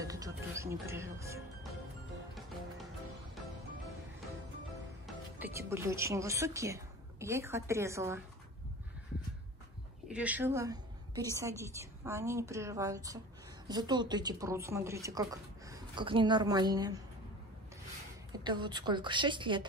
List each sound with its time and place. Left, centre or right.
0.0 s music: centre
5.0 s speech: centre
10.0 s a woman's voice: centre
18.3 s a woman's voice: centre